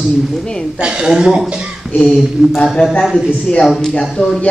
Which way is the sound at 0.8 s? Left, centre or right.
Centre.